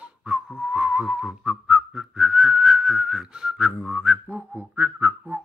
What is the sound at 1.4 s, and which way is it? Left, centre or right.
Whistle, centre.